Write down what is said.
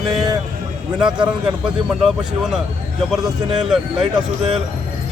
आणि विनाकारण गणपती मंडळापाशी येऊन जबरदस्तीने लाईट असू दे.